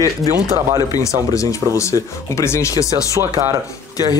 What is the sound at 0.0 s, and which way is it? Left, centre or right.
Speech, left.